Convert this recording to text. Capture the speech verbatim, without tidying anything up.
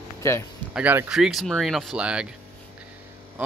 Okay, I got a Kriegsmarine flag.